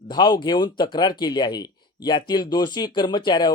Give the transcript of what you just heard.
धाव घेऊन तक्रार केली आहे. यातील दोषी कर्मचाऱ्यावर.